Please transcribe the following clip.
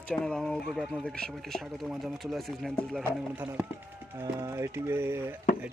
Channel আমার উপর আপনাদেরকে সবাইকে স্বাগত। আজ আমরা চলে আসছি ঝিনাইদহ জেলার হরিণঘাটা থানার এটি।